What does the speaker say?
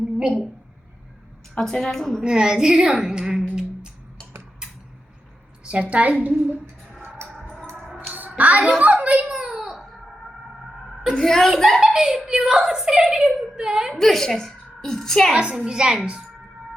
Hatırladın mı? Evet. Şeftali değil mi bu? Aa, limon limon. Ne oldu? Limonu seviyorum ben. Dur. İçer. Olsun, güzelmiş.